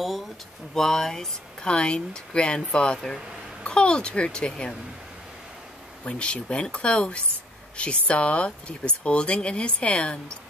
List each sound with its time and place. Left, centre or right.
0.7 s speech: centre
6.0 s speech: centre